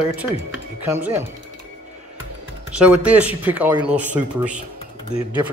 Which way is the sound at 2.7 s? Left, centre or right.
Centre.